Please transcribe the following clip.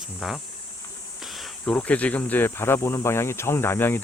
있습니다. 요렇게 지금 이제 바라보는 방향이 정남향이.